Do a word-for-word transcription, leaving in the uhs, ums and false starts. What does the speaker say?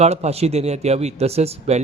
फाशी देण्यात यावी तसेच.